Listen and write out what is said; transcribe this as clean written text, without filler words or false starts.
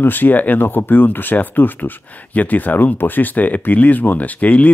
ουσία ενοχοποιούν τους εαυτούς τους, γιατί θαρρούν πως είστε επιλήσμονες και